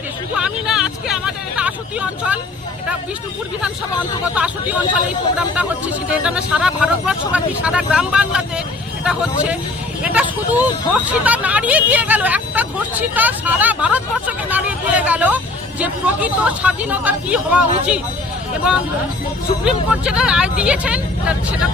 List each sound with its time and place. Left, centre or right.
0.3 s vehicle: centre
4.4 s speech: centre